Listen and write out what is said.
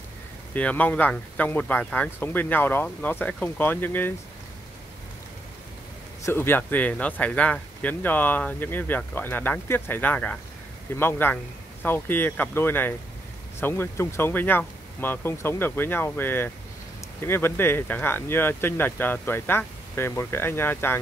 Thì mong rằng trong một vài tháng sống bên nhau đó, nó sẽ không có những cái sự việc gì nó xảy ra khiến cho những cái việc gọi là đáng tiếc xảy ra cả. Thì mong rằng sau khi cặp đôi này chung sống với nhau mà không sống được với nhau về những cái vấn đề chẳng hạn như chênh lệch tuổi tác, về một cái anh chàng.